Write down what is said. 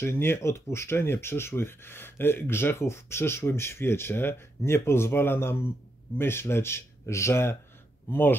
Czy nieodpuszczenie przyszłych grzechów w przyszłym świecie nie pozwala nam myśleć, że może.